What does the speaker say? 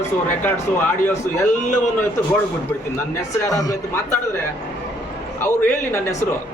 Records, audios ಎಲ್ಲವನ್ನು ಎತ್ತು road ಬಿಟ್ಬಿಡ್ತೀನಿ. ನನ್ನ ಹೆಸರು ಯಾರಾದ್ರೂ ಎತ್ತು ಮಾತಾಡಿದ್ರೆ ಅವ್ರು ಹೇಳಿ ನನ್ನ ಹೆಸರು.